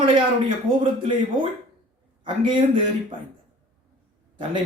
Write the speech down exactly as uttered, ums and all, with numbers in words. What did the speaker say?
அண்ணாமலையாருடைய கோபுரத்திலே போய் அங்கே இருந்து ஏறி பாய்ந்தார். தன்னை.